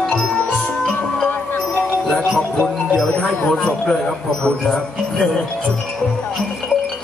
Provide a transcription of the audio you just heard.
และขอบคุณเดี๋ยวให้โฆษกด้วยครับขอบคุณครับ